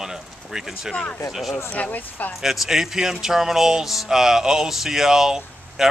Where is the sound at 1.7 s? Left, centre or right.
Left.